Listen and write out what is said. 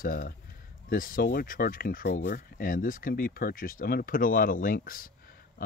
This solar charge controller, and this can be purchased. I'm going to put a lot of links.